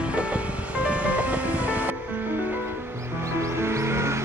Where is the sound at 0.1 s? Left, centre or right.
Centre.